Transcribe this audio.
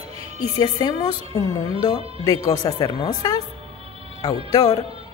¿Y si hacemos un mundo de cosas hermosas? Autor.